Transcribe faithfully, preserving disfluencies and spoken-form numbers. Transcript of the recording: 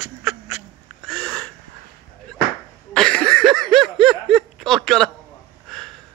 Oh, God.